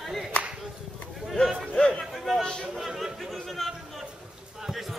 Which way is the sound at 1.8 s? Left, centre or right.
Centre.